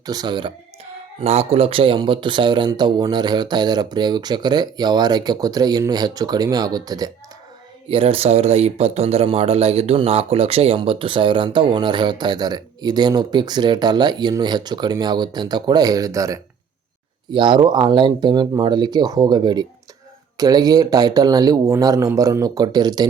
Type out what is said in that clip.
10,000, 4,80,000 ಅಂತ ಓನರ್ ಹೇಳ್ತಾ ಇದ್ದಾರೆ. ಪ್ರಿಯ ವೀಕ್ಷಕರೇ, ವ್ಯವಹಾರಕ್ಕೆ ಕೂತ್ರೆ ಇನ್ನೂ ಹೆಚ್ಚು ಕಡಿಮೆ ಆಗುತ್ತದೆ. 2021ರ ಮಾಡಲ್ ಆಗಿದ್ದು 4,80,000 ಅಂತ ಓನರ್ ಹೇಳ್ತಾ ಇದ್ದಾರೆ. ಇದೇನು ಫಿಕ್ಸ್ ರೇಟ್ ಅಲ್ಲ, ಇನ್ನೂ ಹೆಚ್ಚು ಕಡಿಮೆ ಆಗುತ್ತೆ ಅಂತ ಕೂಡ ಹೇಳಿದ್ದಾರೆ. ಯಾರೂ ಆನ್ಲೈನ್ ಪೇಮೆಂಟ್ ಮಾಡಲಿಕ್ಕೆ ಹೋಗಬೇಡಿ. ಕೆಳಗೆ ಟೈಟಲ್ನಲ್ಲಿ ಓನರ್ ನಂಬರನ್ನು ಕೊಟ್ಟಿರ್ತೇನೆ.